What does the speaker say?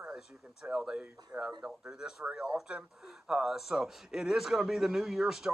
As you can tell, they don't do this very often. So it is going to be the new year start.